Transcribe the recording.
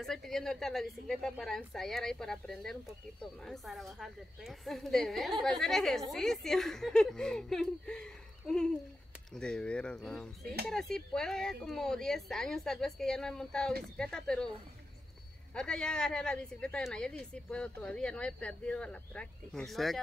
Estoy pidiendo ahorita la bicicleta para ensayar ahí, para aprender un poquito más. Para bajar de peso. De veras, para hacer ejercicio. De veras, vamos. Sí, pero sí puedo, ya como 10 años tal vez que ya no he montado bicicleta, pero ahorita ya agarré la bicicleta de Nayeli y sí puedo todavía, no he perdido la práctica. O sea.